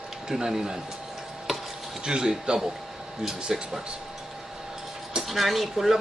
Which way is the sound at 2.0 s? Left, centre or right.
Right.